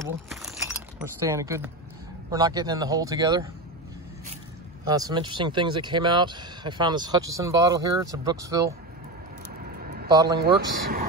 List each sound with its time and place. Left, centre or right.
0.0 s a sound: centre
2.3 s speech: centre
4.8 s speech: centre
10.2 s speech: right